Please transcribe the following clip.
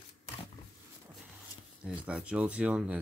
There's that Jolteon.